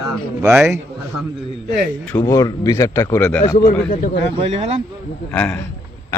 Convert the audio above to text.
ভাই, শুভর বিচারটা করে দেন আপনারা। হ্যাঁ।